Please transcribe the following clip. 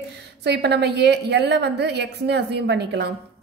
So இப்போ நம்ம எல்லை வந்து எக்ஸ்னு அசியூம் பண்ணிக்கலாம்.